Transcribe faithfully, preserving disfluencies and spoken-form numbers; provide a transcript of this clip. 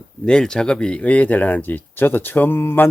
내일 작업이 어디에 되려는지 저도 처음.